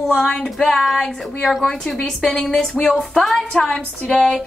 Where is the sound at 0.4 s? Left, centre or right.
Centre.